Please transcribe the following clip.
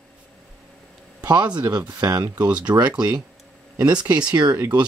Positive of the fan goes directly, in this case here, it goes